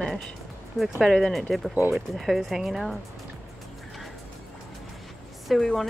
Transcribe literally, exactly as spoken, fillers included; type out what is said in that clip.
Mesh. It looks better than it did before with the hose hanging out. So we wanted